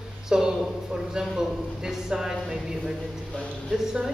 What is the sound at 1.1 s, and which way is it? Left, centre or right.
A man's voice, centre.